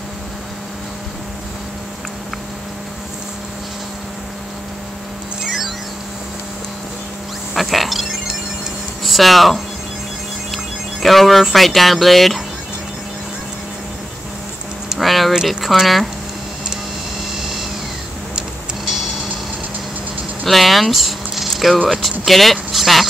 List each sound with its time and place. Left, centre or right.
5.4 s music: centre
7.5 s a sound: centre
9.0 s speech: centre
15.0 s speech: centre
20.4 s a sound: centre
21.8 s speech: centre